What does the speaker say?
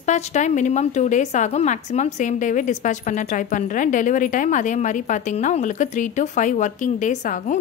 Dispatch time minimum 2 days ஆகும். Maximum same டேவே dispatch பண்ண ட்ரை பண்ணுறேன். டெலிவரி டைம் அதே மாதிரி பார்த்தீங்கன்னா உங்களுக்கு 3 to 5 working days ஆகும்.